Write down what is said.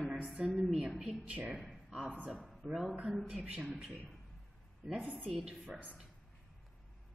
Send me a picture of the broken tape shank drill. Let's see it first.